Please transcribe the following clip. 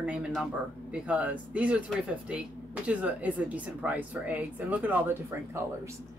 Name and number, because these are $3.50, which is a decent price for eggs. And look at all the different colors.